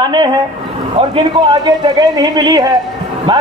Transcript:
आने हैं और जिनको आगे जगह नहीं मिली है।